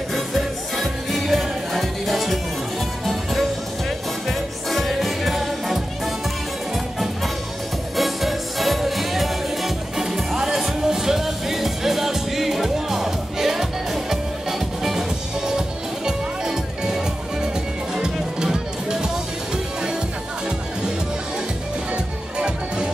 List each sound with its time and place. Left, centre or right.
0.1 s music: centre
4.3 s music: centre
7.9 s music: centre
21.9 s music: right